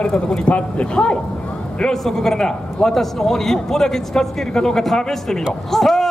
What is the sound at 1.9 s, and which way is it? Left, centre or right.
A man's voice, centre.